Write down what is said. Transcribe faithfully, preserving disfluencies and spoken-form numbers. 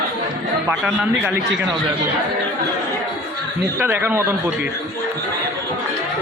Butter নান দিয়ে garlic chicken হবে এখন। মুখটা দেখার মতন প্রতি।